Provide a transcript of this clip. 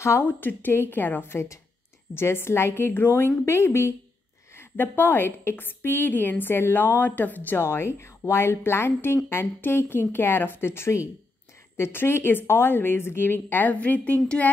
How to take care of it, just like a growing baby. The poet experienced a lot of joy while planting and taking care of the tree. The tree is always giving everything to